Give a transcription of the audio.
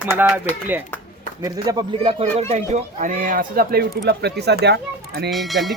मला भेटली आहे. मिरजेच्या पब्लिकला खरोखर thank you आणि असंच आपल्या यूट्यूबला प्रतिसाद द्या आणि गल्ली.